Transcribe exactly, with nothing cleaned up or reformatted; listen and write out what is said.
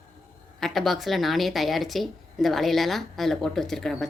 அட்டை பாக்ஸில் நானே தயாரித்து இந்த வளையலெல்லாம் அதில் போட்டு வச்சுருக்கிறேன்.